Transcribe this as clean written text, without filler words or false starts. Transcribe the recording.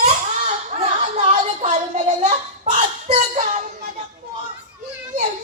ഞാൻ 4 കാലും മേലല്ല 10 കാലും മേലെ. ഇനി.